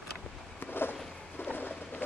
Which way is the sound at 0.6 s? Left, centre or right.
Left.